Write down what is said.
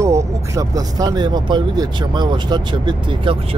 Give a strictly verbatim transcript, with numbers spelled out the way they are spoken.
U Knap da stanemo, pa vidjet ćemo evo šta će biti i kako će.